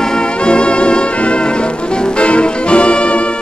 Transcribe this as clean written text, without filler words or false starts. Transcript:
(no speech)